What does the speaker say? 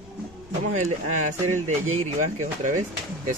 Vamos a hacer el de Jairi Vázquez otra vez, que